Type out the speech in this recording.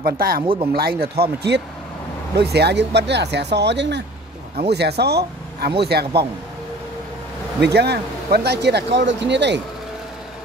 ប៉ុន្តែអាមួយបំលែងទៅធម្មជាតិ ដូចស្រាយើងបិទអាស្រាសអញ្ចឹងណា អាមួយស្រាស អាមួយស្រាកំប៉ុង វាអញ្ចឹង ប៉ុន្តែជាតិអាល់កុលដូចគ្នាទេ។